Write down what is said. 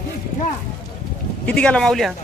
किती गेला माऊली हा?